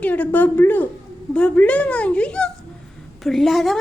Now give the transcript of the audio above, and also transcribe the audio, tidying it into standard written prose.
பப்ளு பப்ளு, ஐயோ புள்ளாதான்.